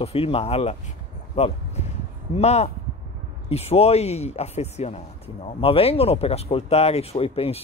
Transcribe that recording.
Filmarla, vabbè. Ma i suoi affezionati, no? Ma vengono per ascoltare i suoi pensieri.